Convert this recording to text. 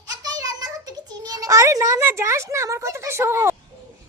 একাই রান্না করতে কি চিনি এনে? আরে না না, যাস না, আমার কথাটা শোন।